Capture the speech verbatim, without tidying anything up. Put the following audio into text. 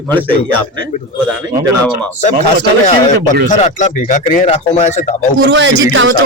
મળશે એ આપને બધાને જણાવવામાં આવશે. સાહેબ, ખાસ કરીને આ પથ્થર આટલા ભેગા કરીને રાખવામાં આવ્યા છે ધાબા ઉપર. પૂર્વ આયોજિત કાવતરું.